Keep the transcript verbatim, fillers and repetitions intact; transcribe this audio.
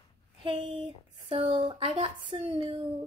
Hey, so I got some new